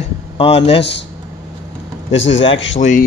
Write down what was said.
On this. This is actually